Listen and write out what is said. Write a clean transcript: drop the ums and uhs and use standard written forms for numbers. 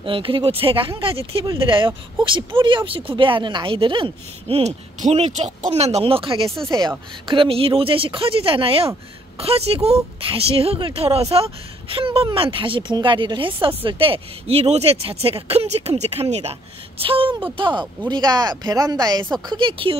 그리고 제가 한 가지 팁을 드려요. 혹시 뿌리 없이 구배하는 아이들은 분을 조금만 넉넉하게 쓰세요. 그러면 이 로젯이 커지잖아요. 커지고 다시 흙을 털어서 한 번만 다시 분갈이를 했었을 때 이 로젯 자체가 큼직큼직합니다. 처음부터 우리가 베란다에서 크게 키우